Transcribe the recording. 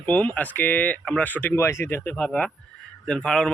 আজকে আমরা শুটিং আইছি, দেখতে পাররা যেন পাহাড়র।